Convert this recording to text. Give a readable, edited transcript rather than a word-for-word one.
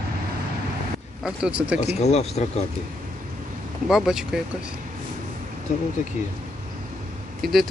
А хто це такий? Аскалаф строкатий. Бабочка якась. Та ну такі. І де ти?